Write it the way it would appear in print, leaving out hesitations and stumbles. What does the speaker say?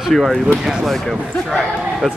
You are. You look just like him. That's right. That's